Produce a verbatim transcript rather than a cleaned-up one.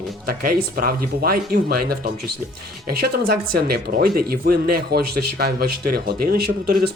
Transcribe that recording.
Таке і справді буває, і в мене в тому числі. Якщо транзакція не пройде і ви не хочете чекати двадцять чотири години, щоб повторити.